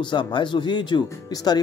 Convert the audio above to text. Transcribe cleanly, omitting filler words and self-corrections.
A mais um vídeo. Estarei